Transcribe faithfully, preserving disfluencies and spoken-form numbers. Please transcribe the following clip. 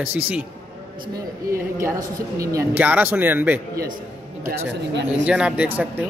CC इसमें ये है ग्यारह सौ निन्यानवे। ग्यारह सौ निन्यानवे। यस, ग्यारह सौ निन्यानवे। इंजन आप देख सकते हो।